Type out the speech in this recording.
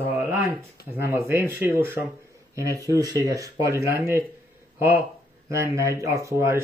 A lányt, ez nem az én stílusom, én egy hűséges pali lennék, ha lenne egy aktuális.